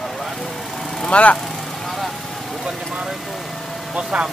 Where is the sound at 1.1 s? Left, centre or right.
Left.